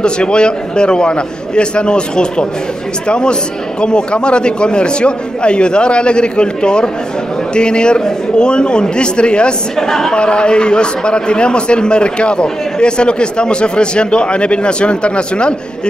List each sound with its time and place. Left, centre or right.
0.0 s a man's voice: left
9.8 s a woman's voice: centre
10.1 s a man's voice: left